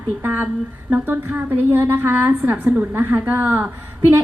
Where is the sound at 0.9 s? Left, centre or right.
Right.